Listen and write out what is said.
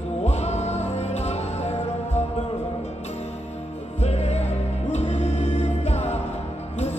Wide-eyed wanderer, there we've got this.